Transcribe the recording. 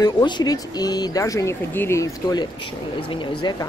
Очередь и даже не ходили в туалет еще, я извиняюсь за это.